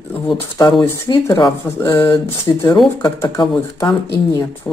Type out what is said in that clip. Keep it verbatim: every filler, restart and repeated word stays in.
Вот второй свитер, а э, свитеров как таковых там и нет.